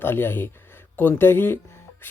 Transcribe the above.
आली आहे. कोणत्याही.